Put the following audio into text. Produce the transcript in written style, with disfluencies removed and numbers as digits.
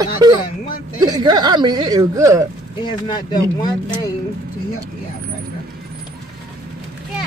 Not done one thing. Girl, I mean, it is good. It has not done one thing to help me out right now. Yeah.